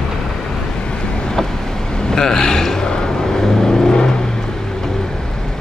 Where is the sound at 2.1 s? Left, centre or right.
Centre.